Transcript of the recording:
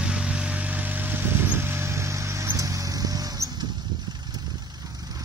(no speech)